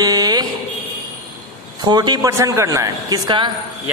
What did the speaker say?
40% करना है, किसका?